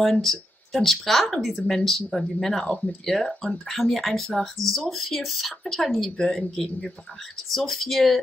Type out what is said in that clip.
Und dann sprachen diese Menschen oder die Männer auch mit ihr und haben ihr einfach so viel Vaterliebe entgegengebracht, so viel.